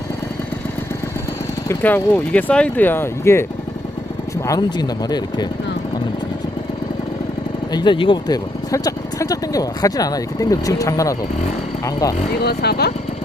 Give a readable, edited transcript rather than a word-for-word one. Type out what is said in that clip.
그렇게 하고 이게 사이드야. 이게 지금 안 움직인단 말이야. 이렇게 안 움직이지. 야, 일단 이거부터 해봐. 살짝 살짝 당겨봐. 가진 않아. 이렇게 당겨. 지금 잠가놔서 안 가. 이거 잡아?